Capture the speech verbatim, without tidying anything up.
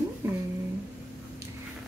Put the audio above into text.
Mm.